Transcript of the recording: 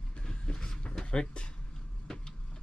Perfect.